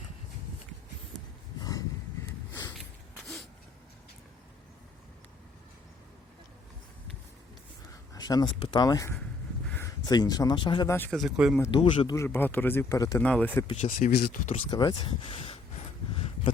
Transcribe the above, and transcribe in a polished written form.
А ще нас питали, це інша наша глядачка, з якою ми дуже-дуже багато разів перетиналися під час її візиту в Трускавець.